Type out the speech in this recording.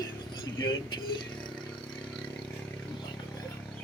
Gente.